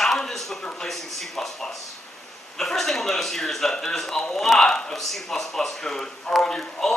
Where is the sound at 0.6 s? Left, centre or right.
Centre.